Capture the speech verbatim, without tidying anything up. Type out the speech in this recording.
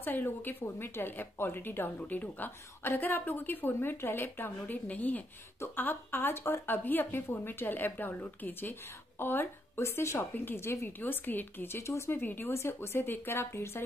सारे लोगों के फ़ोन में trail app already downloaded होगा और अगर आप लोगों के फ़ोन में trail app downloaded नहीं है तो आप आज और अभी अपने फ़ोन में trail app download कीजिए और उससे शॉपिंग कीजिए, वीडियोस क्रिएट कीजिए। जो उसमें वीडियोस है उसे देखकर आप ढेर सारे।